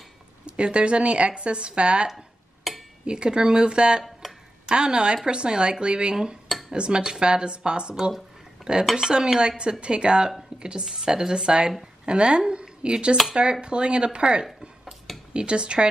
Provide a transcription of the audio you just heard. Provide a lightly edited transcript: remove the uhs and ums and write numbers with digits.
If there's any excess fat, you could remove that. I don't know, I personally like leaving as much fat as possible. But if there's some you like to take out, you could just set it aside. And then you just start pulling it apart. You just try